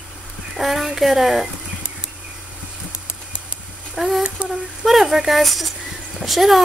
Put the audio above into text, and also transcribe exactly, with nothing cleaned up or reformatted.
I don't get it. Okay, whatever. Whatever, guys. Just brush it off.